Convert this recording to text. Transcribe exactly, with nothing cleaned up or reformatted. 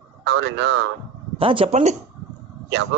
అవునండి. ఆ. ఆ, చెప్పండి. ఎవరు?